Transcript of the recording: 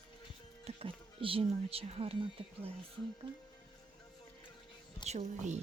Така жіноча, гарна, теплесенька. Чоловіча.